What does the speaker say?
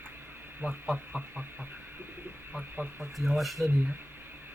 Bak bak bak bak bak. Bak bak bak, yavaşla diye.